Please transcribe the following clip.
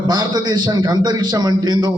భారతదేశానికి అంతరిక్షం అంటే ఏందో.